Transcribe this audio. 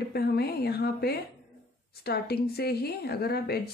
पे हमें यहाँ पे स्टार्टिंग से ही अगर आप एज